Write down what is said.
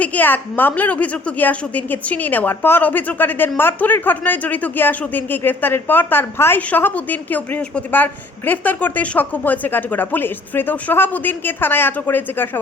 থেকে এক মামলার অভিযুক্ত গিয়াসউদ্দিনকে ছিনিয়ে নেওয়ার পর অভিযোগকারীদের মারধরের ঘটনায় জড়িত গিয়াসউদ্দিনকে গ্রেফতারের পর তার ভাই শাহাবুদ্দিনকেও বৃহস্পতিবার গ্রেফতার করতে সক্ষম হয়েছে কাটিগড়া পুলিশ। ধৃত শাহাবুদ্দিনকে থানায় আটক করে জিজ্ঞাসাবাদ।